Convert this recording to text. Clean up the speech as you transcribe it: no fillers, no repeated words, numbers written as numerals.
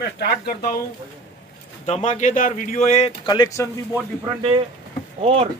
मैं स्टार्ट करता हूँ। धमाकेदार वीडियो है, कलेक्शन भी बहुत डिफरेंट है और।